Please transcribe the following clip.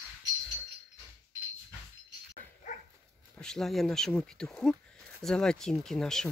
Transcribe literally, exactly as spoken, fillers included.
Пошла я нашему петуху, золотинке нашему.